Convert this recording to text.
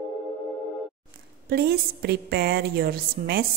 Please prepare your smash.